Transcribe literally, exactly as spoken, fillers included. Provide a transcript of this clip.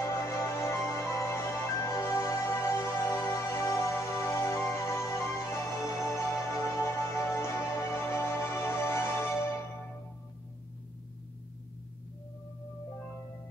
(no speech)